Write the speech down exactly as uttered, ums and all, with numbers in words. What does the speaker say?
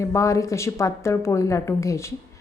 बारीक अशी पातळ पोळी लाटून घ्यायची.